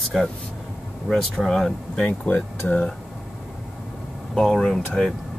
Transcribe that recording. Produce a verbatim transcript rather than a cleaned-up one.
It's got restaurant, banquet, uh, ballroom type.